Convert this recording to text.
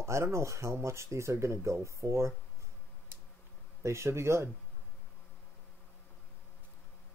I don't know how much these are going to go for. They should be good.